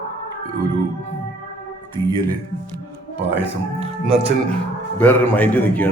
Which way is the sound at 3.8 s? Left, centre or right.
Right.